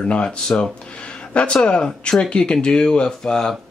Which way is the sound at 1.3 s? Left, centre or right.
Left.